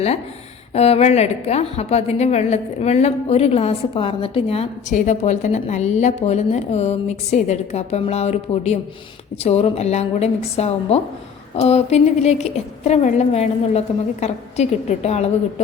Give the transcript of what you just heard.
വെള്ളം എടുക്കുക. അപ്പോൾ അതിന്റെ വെള്ളം ഒരു ഗ്ലാസ് പാർന്നിട്ട് ഞാൻ ചെയ്ത പോലെ തന്നെ നല്ല പോലെ ഒന്ന് മിക്സ് ചെയ്തെടുക്കുക. അപ്പോൾ നമ്മൾ ആ ഒരു പൊടിയും ചോറും എല്ലാം കൂടെ മിക്സ് ആകുമ്പോൾ പിന്നെ ഇതിലേക്ക് എത്ര വെള്ളം വേണമെന്നുള്ളതൊക്കെ നമുക്ക് കറക്റ്റ് കിട്ടും കേട്ടോ, അളവ് കിട്ടും.